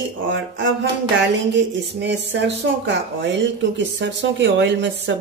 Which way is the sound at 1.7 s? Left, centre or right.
Right.